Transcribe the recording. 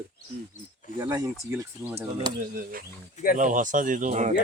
ಇದೆಲ್ಲ ಹಿಂಗ್ ಚಿಗಿಲಕ್ ಶುರು ಮಾಡ್ಯದ. ಎಲ್ಲ ಹೊಸದು ಇದು.